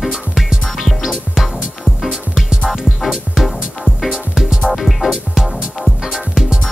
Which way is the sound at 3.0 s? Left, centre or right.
Centre.